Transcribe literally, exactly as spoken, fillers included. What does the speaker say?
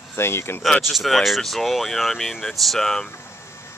thing you can pitch to No, just an players? Extra goal. You know what I mean? It's um,